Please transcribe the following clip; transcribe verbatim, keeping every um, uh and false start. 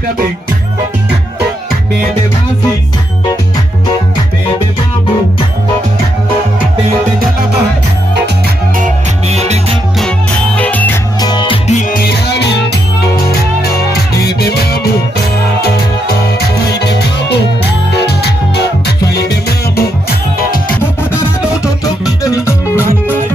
Bebe Masi, Bebe Mamu, Bebe Dalaba, Bebe Kankan, Dingirawi, Bebe Mamu, Faibe Mamu, Faibe Mamu.